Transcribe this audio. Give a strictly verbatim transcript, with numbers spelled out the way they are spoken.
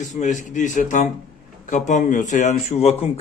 Kısmı eskidiyse, tam kapanmıyorsa, yani şu vakum.